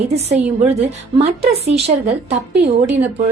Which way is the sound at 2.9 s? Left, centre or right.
Centre.